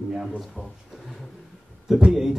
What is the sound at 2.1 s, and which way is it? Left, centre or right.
Speech, centre.